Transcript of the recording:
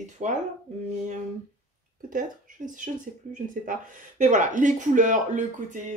Étoiles, mais peut-être, je ne sais plus, je ne sais pas. Mais voilà, les couleurs, le côté.